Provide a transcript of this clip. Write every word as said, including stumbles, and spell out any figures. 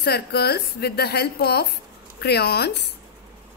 Circles with the help of crayons.